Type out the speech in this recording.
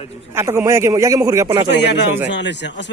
आःतक मयाके, याके मखु धकाः पनाच्वनागु जिमिसं चाहिँ।